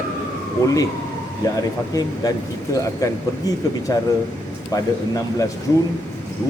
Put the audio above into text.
Oleh Yang Arif Hakim dan kita akan pergi ke bicara pada 16 Jun.